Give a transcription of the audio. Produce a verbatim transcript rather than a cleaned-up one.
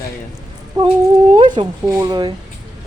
โอ้ยชมพูเลย